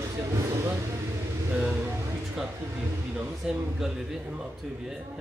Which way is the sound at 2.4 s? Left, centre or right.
Centre.